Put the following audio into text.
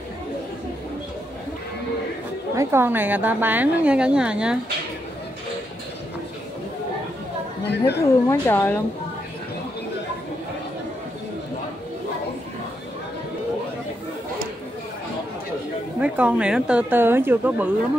Mấy con này người ta bán đó nha cả nhà nha. Nhìn thấy thương quá trời luôn. Mấy con này nó tơ tơ, chưa có bự lắm.